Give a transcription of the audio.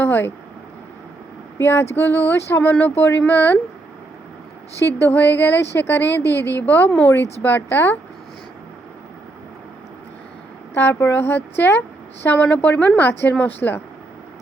হয়। পেঁয়াজগুলো সামান্য পরিমাণ সিদ্ধ হয়ে গেলে সেখানে দিয়ে দিব মরিচ বাটা, তারপরে হচ্ছে সামান্য পরিমাণ মাছের মশলা।